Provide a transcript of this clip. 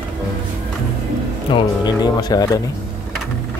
Oh, ini dia masih ada nih.